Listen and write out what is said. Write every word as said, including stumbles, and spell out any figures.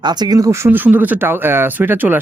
আজকে কিন্তু খুব সুন্দর সুন্দর কিছু সোয়েটার চলে।